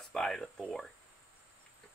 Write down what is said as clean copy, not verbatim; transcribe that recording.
By the 4.